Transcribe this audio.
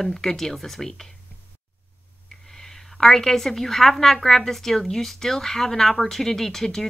Good deals this week. All right, guys, if you have not grabbed this deal, you still have an opportunity to do